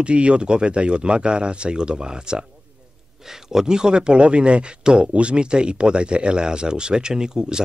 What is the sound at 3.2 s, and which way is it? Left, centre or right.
Speech, centre.